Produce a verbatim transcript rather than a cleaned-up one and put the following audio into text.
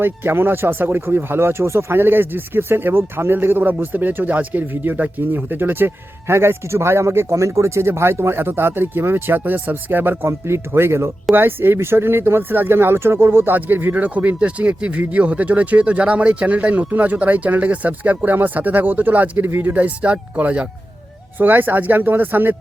সবাই কেমন আছো? আশা করি খুবই ভালো আছো। So finally guys, description এবং থাম্বনেল দেখে তোমরা বুঝতে পেরেছো যে আজকের ভিডিওটা কী নিয়ে হতে চলেছে। হ্যাঁ গাইস, কিছু ভাই আমাকে কমেন্ট করেছে যে ভাই, তোমার এত তাড়াতাড়ি কীভাবে ছিয়াত্তর হাজার সাবস্ক্রাইবার কমপ্লিট হয়ে গেল? গাইস, এই বিষয়টি নিয়ে তোমাদের সাথে আজকে আমি আলোচনা করবো। তো আজকের ভিডিওটা খুব ইন্টারেস্টিং একটি ভিডিও হতে চলেছে। তো যারা আমার এই চ্যানেলটায় নতুন আছো, তারা এই চ্যানেলটাকে সাবস্ক্রাইব করে আমার সাথে থাকো। তো চলো, আজকের ভিডিওটা স্টার্ট করা যাক। সো গাইস, আজকে আমি তোমাদের সামনে